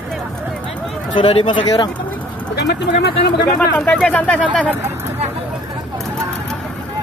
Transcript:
Sudah dimasuki orang. Begamat, begamat, anu, begamat. Santai aja, santai, santai, santai.